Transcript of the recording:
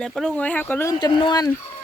แล้วป้าลุงเอ้ยเฮาก็ลืมจำนวน